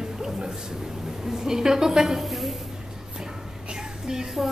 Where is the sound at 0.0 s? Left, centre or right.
Centre.